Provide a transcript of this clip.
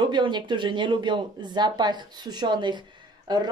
Lubią, niektórzy nie lubią zapach suszonych.